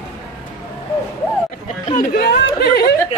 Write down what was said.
Grabe!